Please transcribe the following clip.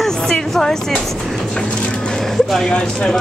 Seat 4 seats. Bye guys. Have a